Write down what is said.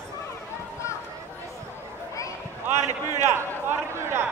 Arni pyydä! Arni pyydä!